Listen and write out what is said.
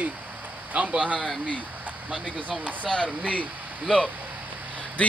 I'm behind me. My niggas on the side of me. Look.